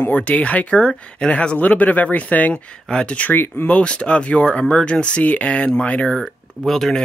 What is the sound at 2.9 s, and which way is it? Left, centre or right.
Speech, centre.